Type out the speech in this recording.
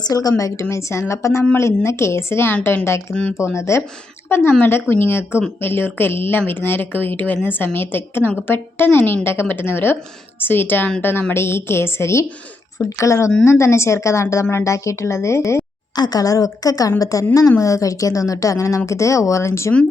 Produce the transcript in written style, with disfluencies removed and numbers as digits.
Welcome back to my channel. അപ്പം നമ്മൾ ഇന്ന് കേസരിയാണ് കേട്ടോ ഉണ്ടാക്കാൻ പോകുന്നത്. അപ്പം നമ്മുടെ കുഞ്ഞുങ്ങൾക്കും വലിയവർക്കും എല്ലാം വിരുന്നുകാരൊക്കെ വീട്ടിൽ വരുന്ന സമയത്തൊക്കെ നമുക്ക് പെട്ടെന്ന് തന്നെ ഉണ്ടാക്കാൻ പറ്റുന്ന ഒരു സ്വീറ്റാണ് കേട്ടോ നമ്മുടെ ഈ കേസരി. ഫുഡ് കളർ ഒന്നും തന്നെ ചേർക്കാതാണ് കേട്ടോ നമ്മൾ ഉണ്ടാക്കിയിട്ടുള്ളത്. ആ കളറൊക്കെ കാണുമ്പോൾ തന്നെ നമുക്ക് കഴിക്കാൻ തോന്നും കേട്ടോ. അങ്ങനെ നമുക്കിത് ഓറഞ്ചും